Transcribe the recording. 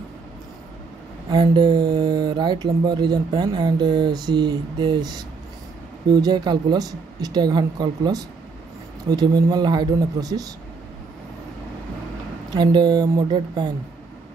And right lumbar region pain, and see this PUJ calculus, staghorn calculus with minimal hydronephrosis and moderate pain.